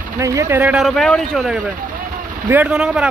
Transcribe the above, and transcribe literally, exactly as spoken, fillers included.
नहीं, ये तेरह के टायरों पे है और ये चौदह के पे। वेट दोनों का बराबर।